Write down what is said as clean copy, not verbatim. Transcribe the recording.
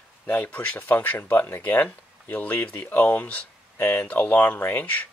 Now you push the function button again. You'll leave the ohms and alarm range.